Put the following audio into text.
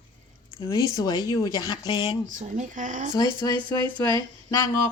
เฮ้ยสวยอยู่อย่าหักแรง สวยไหมคะ สวยสวยสวยสวยหน้างอ